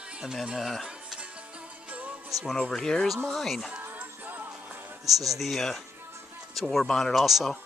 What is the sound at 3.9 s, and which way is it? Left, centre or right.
Music, right.